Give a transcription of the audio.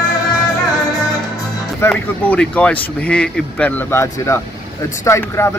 Very good morning, guys, from here in Benalmadena. And today we're going to have a